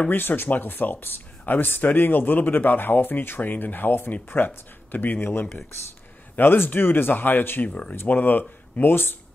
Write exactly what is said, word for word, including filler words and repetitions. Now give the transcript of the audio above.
I researched Michael Phelps, I was studying a little bit about how often he trained and how often he prepped to be in the Olympics. Now, this dude is a high achiever. He's one of the most